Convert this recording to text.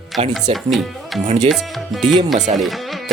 आणि चटणी म्हणजेच DM मसाले.